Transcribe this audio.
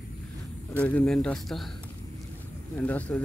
আর ওই যে মেন রাস্তা, মেন রাস্তা।